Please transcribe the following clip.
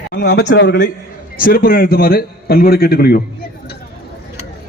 அமைச்சர் அவர்களை சிறப்பு நிறுத்துமாறு பண்போடு கேட்டுக்கொள்கிறோம்.